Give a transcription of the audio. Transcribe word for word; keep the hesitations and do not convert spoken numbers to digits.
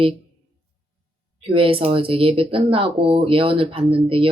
교회에서 이제 예배 끝나고 예언을 받는데.